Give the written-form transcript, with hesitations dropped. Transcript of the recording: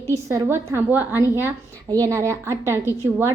ती सर्व थांबवा आणि ह्या येणाऱ्या 8 तारखेची वाट.